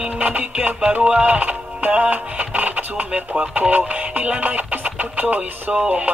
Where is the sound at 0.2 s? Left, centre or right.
Right.